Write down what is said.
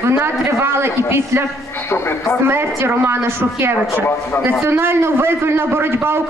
Вона тривала і після смерті Романа Шухевича. Національно-визвольна боротьба.